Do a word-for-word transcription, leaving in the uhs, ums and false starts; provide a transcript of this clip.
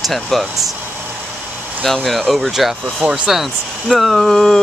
Ten bucks. Now I'm gonna overdraft for four cents. No!